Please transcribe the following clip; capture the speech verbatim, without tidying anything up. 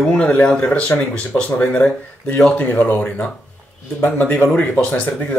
Una delle altre versioni in cui si possono vendere degli ottimi valori, no? Ma dei valori che possono essere detti.